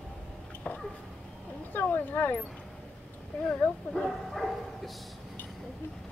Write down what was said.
Someone's home. Yes.